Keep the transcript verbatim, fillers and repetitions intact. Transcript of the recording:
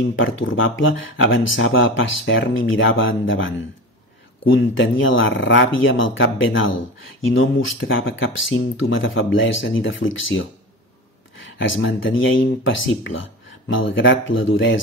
Impertorbable, avançava a pas ferm i mirava endavant. Contenia la ràbia amb el cap ben alt i no mostrava cap símptoma de feblesa ni d'aflicció. Es mantenia impassible, malgrat la duresa.